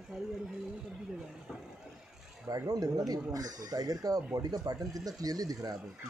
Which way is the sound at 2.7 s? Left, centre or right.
Right.